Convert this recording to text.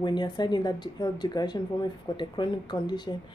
When you're signing that health declaration form, if you've got a chronic condition,